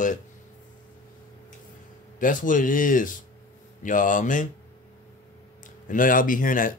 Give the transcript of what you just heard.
But that's what it is, y'all. I mean, I know y'all be hearing that.